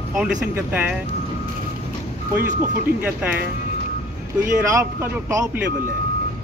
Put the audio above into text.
Foundation कहता है, कोई इसको फुटिंग कहता है। तो ये राफ्ट का जो टॉप लेवल है।